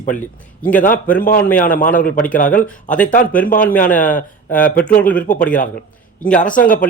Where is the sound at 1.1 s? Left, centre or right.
Left.